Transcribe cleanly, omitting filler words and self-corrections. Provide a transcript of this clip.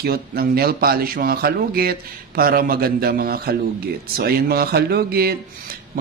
Ng nail polish mga kalugit para maganda mga kalugit. So ayan mga kalugit.